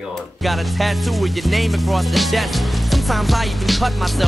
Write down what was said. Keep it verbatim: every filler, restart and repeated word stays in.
On. Got a tattoo with your name across the chest. Sometimes I even cut myself.